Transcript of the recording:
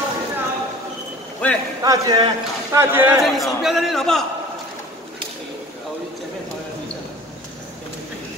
喂，大姐，大姐，你手不要在那好不好？前面。